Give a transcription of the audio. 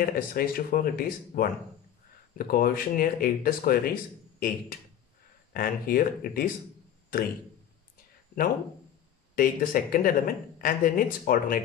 S raised to 4, it is 1. The coefficient near 8s square is 8 and here it is 3. Now take the second element and then its alternating.